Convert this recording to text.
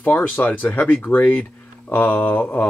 Far side, it's a heavy grade.